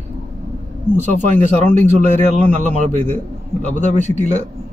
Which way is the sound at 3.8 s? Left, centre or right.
Left.